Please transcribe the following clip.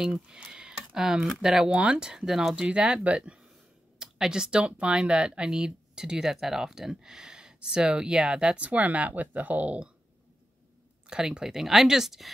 That I want, then I'll do that, but I just don't find that I need to do that that often. So yeah, that's where I'm at with the whole cutting plate thing. I'm just